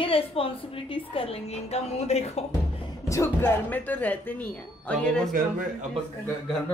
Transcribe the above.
ये रिस्पॉन्सिबिलिटीज कर लेंगे। इनका मुंह देखो, जो घर में तो रहते नहीं है और ये घर में।